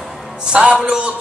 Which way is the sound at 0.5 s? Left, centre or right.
Right.